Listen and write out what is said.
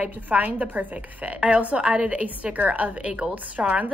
Find the perfect fit. I also added a sticker of a gold star on the